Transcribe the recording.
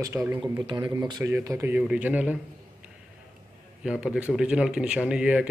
आप लोगों को बताने का मकसद ये था कि ये ओरिजिनल है। यहाँ पर देख सकते ओरिजिनल की निशानी ये है कि।